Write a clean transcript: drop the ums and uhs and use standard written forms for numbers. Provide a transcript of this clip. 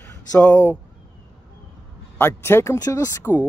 So I take them to the school.